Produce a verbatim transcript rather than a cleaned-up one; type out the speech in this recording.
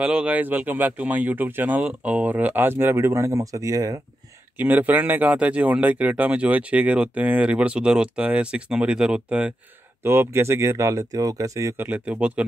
Hello guys, welcome back to my YouTube channel. और आज मेरा वीडियो बनाने का मकसद ये है कि मेरे फ्रेंड ने कहा था जी होंडा क्रेटा में जो है छः गियर होते हैं, रिवर्स उधर होता है, सिक्स नंबर इधर होता है, तो आप कैसे गियर डाल लेते हो, कैसे ये कर लेते हो, बहुत।